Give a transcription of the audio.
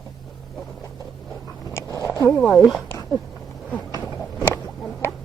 ไม่ไหว